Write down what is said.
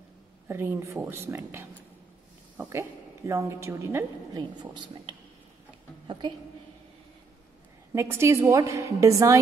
Reinforcement. Okay, longitudinal reinforcement. Okay. Next is what? Design.